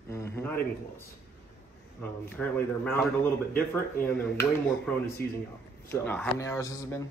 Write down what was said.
Not even close. Apparently they're mounted a little bit different and they're way more prone to seizing up. So, now, how many hours has it been?